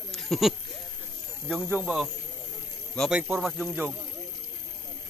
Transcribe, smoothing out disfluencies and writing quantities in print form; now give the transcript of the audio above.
Jongjong ba oh? Gwapa yung formas Jongjong.